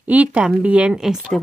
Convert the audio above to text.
Y también,